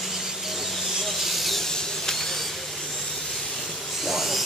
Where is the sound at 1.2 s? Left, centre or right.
Centre.